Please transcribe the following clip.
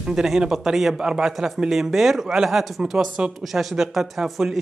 عندنا هنا بطارية ب 4000 ملي امبير وعلى هاتف متوسط وشاشة دقتها Full.